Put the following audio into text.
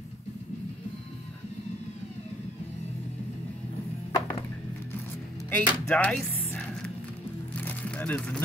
8 dice. That is